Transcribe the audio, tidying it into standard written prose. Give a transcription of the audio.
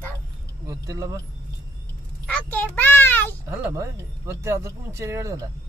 ಗೊತ್ತಿಲ್ಲಮ್ಮ. Okay, bye. ಅಲ್ಲಮ್ಮ, ಮತ್ತೆ ಅದಕ್ಕೂ ಮುಂಚೆ ಹೇಳ್ದಲ್ಲ.